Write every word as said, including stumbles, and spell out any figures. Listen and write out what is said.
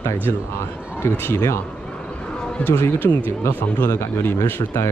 带劲了啊！这个体量，就是一个正经的房车的感觉，里面是带。